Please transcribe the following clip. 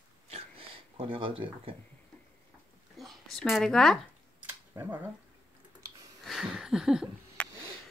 Prøv lige at redde det her på kanten. Smager det godt? Smager meget godt.